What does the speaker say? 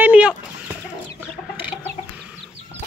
Yuk.